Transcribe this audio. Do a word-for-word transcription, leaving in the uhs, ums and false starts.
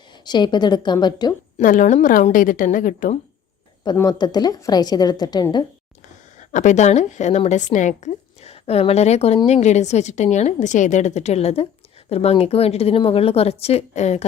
Shape ചെയ്തെടുക്കാൻ പറ്റും. നല്ലോണം റൗണ്ട് ചെയ്തിട്ട് തന്നെ കിട്ടും. അപ്പോൾ അത് മൊത്തത്തിൽ ഫ്രൈ ചെയ്തെടുത്തിട്ടുണ്ട്. അപ്പോൾ ഇതാണ് നമ്മുടെ സ്നാക്ക്. വളരെ കുറഞ്ഞ ഇൻഗ്രീഡിയൻസ് വെച്ചിട്ട് തന്നെയാണ് ഇത് ചെയ്തെടുത്തിട്ടുള്ളത്. ഒരു ഭംഗിക്ക് വേണ്ടിയിട്ട് ഇതിന് മുകളിൽ കുറച്ച്.